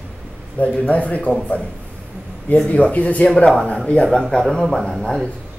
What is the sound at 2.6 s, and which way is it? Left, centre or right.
Speech, left.